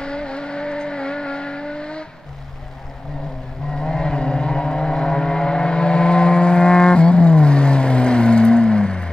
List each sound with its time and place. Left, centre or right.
0.0 s vehicle: left
3.7 s vehicle: left